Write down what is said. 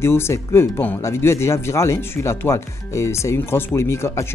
C'est que, bon, la vidéo est déjà virale, hein, sur la toile. C'est une grosse polémique actuellement.